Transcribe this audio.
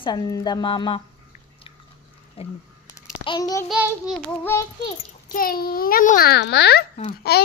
చందమామ. చందమామ.